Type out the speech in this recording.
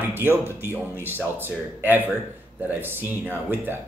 Big deal, but the only seltzer ever that I've seen with that.